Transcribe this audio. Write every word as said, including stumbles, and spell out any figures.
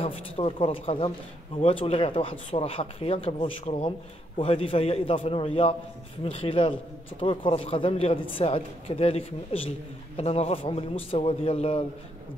في تطوير كرة القدم هو اللي غيعطي واحد الصورة حقيقية، كنبغيو نشكرهم. وهذه فهي إضافة نوعية من خلال تطوير كرة القدم اللي غادي تساعد كذلك من أجل أننا نرفعوا من المستوى ديال.